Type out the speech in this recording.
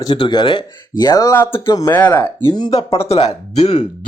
நடிச்சிட்டு இருக்காரு. எல்லாத்துக்கும் மேலே இந்த படத்தில் தில்.